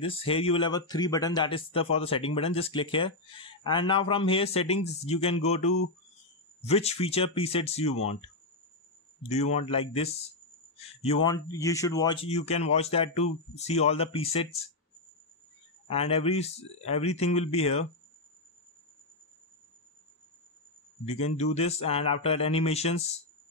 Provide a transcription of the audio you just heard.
This here you will have a three button, that is the for the setting button. Just click here, and now from here settings you can go to which feature presets you want. Do you want like this? You can watch that to see all the presets, and everything will be here. You can do this, and after that animations.